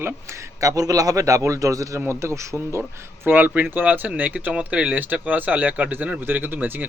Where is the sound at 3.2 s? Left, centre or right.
Right.